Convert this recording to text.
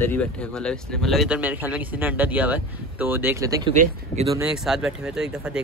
ही बैठे हैं, मतलब इसने मतलब इधर मेरे ख्याल में किसी ने अंडा दिया हुआ है, तो देख लेते हैं क्योंकि ये दोनों एक साथ बैठे हुए हैं, तो एक दफ़ा देख।